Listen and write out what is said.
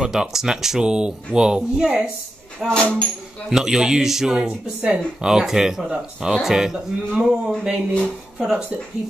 Products, natural, well. Yes. Not your usual. 90% natural products. Okay. But more mainly products that people.